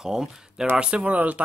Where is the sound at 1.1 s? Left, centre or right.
Right.